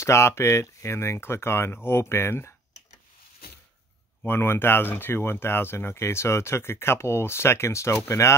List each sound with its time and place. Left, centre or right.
0.0 s speech: left
4.3 s speech: left